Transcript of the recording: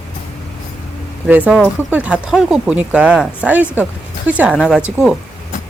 그래서 흙을 다 털고 보니까 사이즈가 그렇게 크지 않아 가지고.